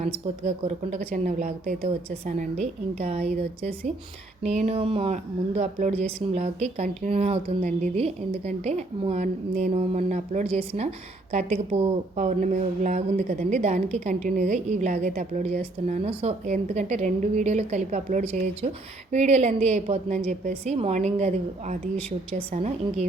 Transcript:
మనస్ఫూర్తిగా కోరుకుంటూ ఒక చిన్న వ్లాగ్తో అయితే వచ్చేసానండి. ఇంకా ఇది వచ్చేసి నేను ముందు అప్లోడ్ చేసిన వ్లాగ్కి కంటిన్యూ అవుతుందండి ఇది. ఎందుకంటే నేను మొన్న అప్లోడ్ చేసిన కార్తీక పౌర్ణమి వ్లాగ్ ఉంది కదండి, దానికి కంటిన్యూగా ఈ వ్లాగ్ అయితే అప్లోడ్ చేస్తున్నాను. సో ఎందుకంటే రెండు వీడియోలు కలిపి అప్లోడ్ చేయొచ్చు, వీడియోలు ఎంది అయిపోతుందని చెప్పేసి మార్నింగ్ అది షూట్ చేశాను. ఇంక.